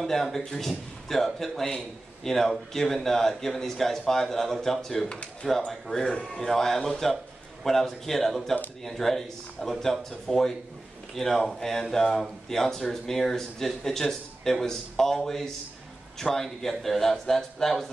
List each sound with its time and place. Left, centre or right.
0.0 s speech: centre
5.1 s speech: centre
5.7 s speech: centre